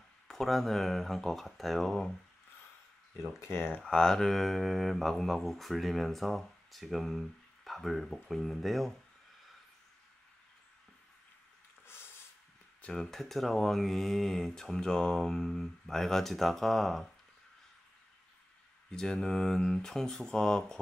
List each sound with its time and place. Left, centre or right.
0.3 s speech: centre
3.3 s speech: left
3.9 s speech: centre
11.8 s a sound: left
12.8 s speech: centre
18.9 s speech: centre